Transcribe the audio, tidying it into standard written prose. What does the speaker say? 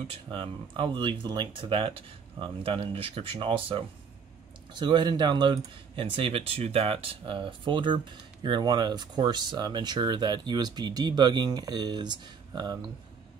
I'll leave the link to that down in the description also. So go ahead and download and save it to that folder. You're going to want to, of course, ensure that USB debugging is